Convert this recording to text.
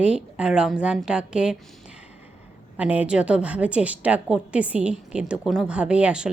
আর রমজানটাকে মানে যতভাবে চেষ্টা করতেছি কিন্তু কোনোভাবেই আসলে।